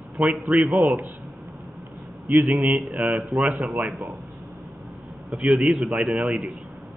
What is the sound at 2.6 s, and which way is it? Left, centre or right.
Speech, centre.